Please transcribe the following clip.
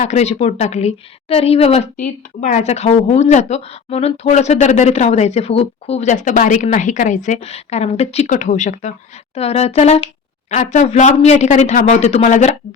साखरेची पूड टाकली तर ही व्यवस्थित बाळाचा खाऊ होऊन जातो. म्हणून थोडंसं दरदरीत राहू द्यायचे, खूप खूप जास्त बारीक नाही करायचे, कारण मग ते चिकट होऊ शकतं. तर चला, आजचा व्लॉग मी या ठिकाणी थांबवते. तुम्हाला जर